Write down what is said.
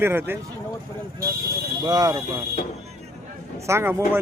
राहते. बर बर, सांगा मोबाईल.